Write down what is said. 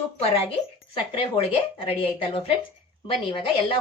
Super ಆಗಿ ಸಕ್ಕರೆ ಹೋಳಿಗೆ ready ಆಯ್ತಲ್ವಾ ಫ್ರೆಂಡ್ಸ್? ಬನ್ನಿ ಇವಾಗ ಎಲ್ಲ.